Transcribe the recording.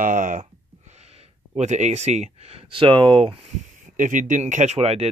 with the AC. So if you didn't catch what I did.